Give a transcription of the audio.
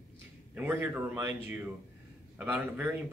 And we're here to remind you about a very